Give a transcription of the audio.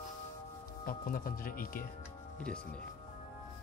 あ、こんな感じでいいけ。いいですね。